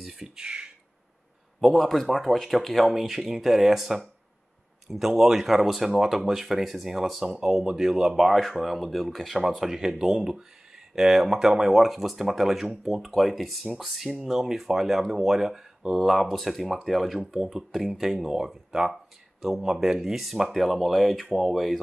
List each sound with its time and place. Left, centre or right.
0.0 s speech: centre
0.4 s a sound: right
1.6 s speech: centre